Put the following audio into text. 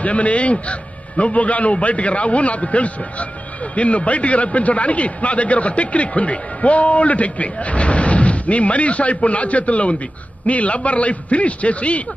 జమిని, నువ్వుగా నువ్వు బయటికి రావు, నాకు తెలుసు. నిన్ను బయటికి రప్పించడానికి నా దగ్గర ఒక టెక్నిక్ ఉంది, ఓల్డ్ టెక్నిక్. నీ మనీషా ఇప్పుడు నా చేతుల్లో ఉంది. నీ lover life finish చేసి.